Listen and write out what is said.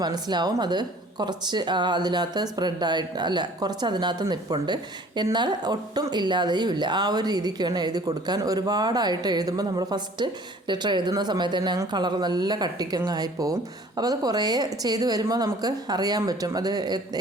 മനസ്സിലാവും അത് കുറച്ച് അതിനകത്ത് സ്പ്രെഡായിട്ട് അല്ല, കുറച്ച് അതിനകത്ത് നിൽപ്പുണ്ട്, എന്നാൽ ഒട്ടും ഇല്ലാതെയും ഇല്ല. ആ ഒരു രീതിക്ക് വേണം എഴുതി കൊടുക്കാൻ. ഒരുപാടായിട്ട് എഴുതുമ്പോൾ നമ്മൾ ഫസ്റ്റ് ലെറ്റർ എഴുതുന്ന സമയത്ത് തന്നെ അങ്ങ് കളർ നല്ല കട്ടിക്കങ്ങായി പോവും. അപ്പോൾ അത് കുറേ ചെയ്ത് വരുമ്പോൾ നമുക്ക് അറിയാൻ പറ്റും അത്.